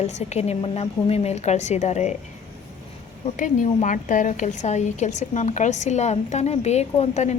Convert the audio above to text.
ಕೆಲಸಕ್ಕೆ ನಿಮ್ಮನ್ನು ಭೂಮಿ ಮೇಲೆ ಕಳಿಸಿದ್ದಾರೆ. ಓಕೆ, ನೀವು ಮಾಡ್ತಾ ಇರೋ ಕೆಲಸ, ಈ ಕೆಲಸಕ್ಕೆ ನಾನು ಕಳಿಸಿಲ್ಲ ಅಂತಾನೆ ಬೇಕು ಅಂತಲೇ.